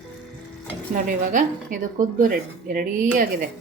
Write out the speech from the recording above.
ನೋಡಿ, ಇವಾಗ ಇದು ಕುದ್ದು ರೆಡಿಯಾಗಿದೆ.